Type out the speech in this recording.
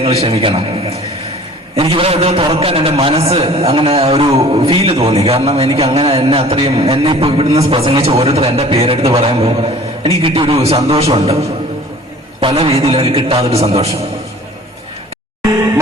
നിങ്ങൾ ക്ഷമിക്കണം. എനിക്കിവിടെ ഇത് തുറക്കാൻ എന്റെ മനസ്സ് അങ്ങനെ ഒരു ഫീല് തോന്നി. കാരണം എനിക്ക് അങ്ങനെ എന്നെ അത്രയും എന്നെ ഇപ്പൊ ഇവിടുന്ന് പ്രസംഗിച്ച് ഓരോരുത്തർ എന്റെ പേരെടുത്ത് പറയുമ്പോൾ എനിക്ക് കിട്ടിയൊരു സന്തോഷമുണ്ട്. പല രീതിയിൽ എനിക്ക് കിട്ടാത്തൊരു സന്തോഷം.